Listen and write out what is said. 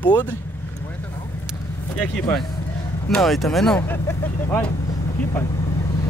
Podre. Não aguenta não. E aqui, pai? Não, aí também não. Vai? Aqui, pai.